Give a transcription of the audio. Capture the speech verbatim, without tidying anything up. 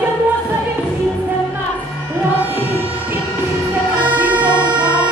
You know, so him feels them not love he. Him feels them not Jesus.